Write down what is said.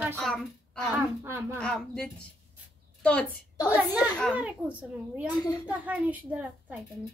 Am. Am. Deci, toți. Toți. Bă, nu are cum să nu. Eu am purtat haine și de la taică.